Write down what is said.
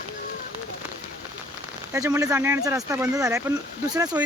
त्याच्यामुळे जाण्या येण्याचा रस्ता बंद झाला आहे, पण दुसऱ्या सोयी.